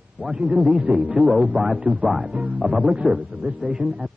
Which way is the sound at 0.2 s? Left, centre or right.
Right.